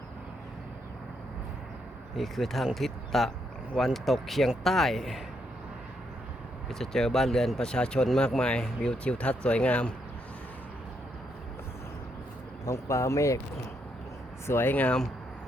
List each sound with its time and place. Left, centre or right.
2.1 s speech: centre
6.7 s speech: centre
7.6 s speech: centre
12.6 s speech: left
14.4 s speech: left